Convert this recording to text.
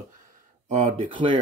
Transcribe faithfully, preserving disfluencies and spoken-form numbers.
uh, declare.